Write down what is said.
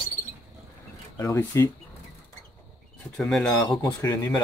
Alors ici, cette femelle a reconstruit le nid, mais elle